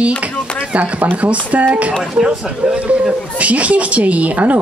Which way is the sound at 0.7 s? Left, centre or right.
Right.